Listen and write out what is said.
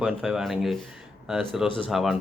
0.5 ആണെങ്കിൽ സിറോസിസ് ആവാൻ.